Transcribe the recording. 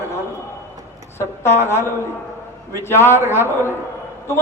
घालवली, सत्ता घालवली, विचार घालवले.